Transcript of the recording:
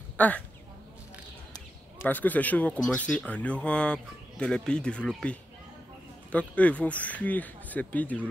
Ah! Parce que ces choses vont commencer en Europe, dans les pays développés. Donc eux vont fuir ces pays développés.